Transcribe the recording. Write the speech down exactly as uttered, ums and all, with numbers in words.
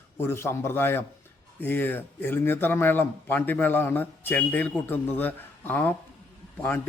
ഒരു സമ്പ്രദായം. ഈ ഇലഞ്ഞിത്തറ മേളം പാണ്ടിമേളമാണ് ചെണ്ടയിൽ കൊട്ടുന്നത്. ആ പാണ്ടി.